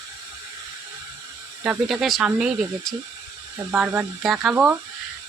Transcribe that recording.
ট্রফিটাকে সামনেই রেখেছি, তো বারবার দেখাবো।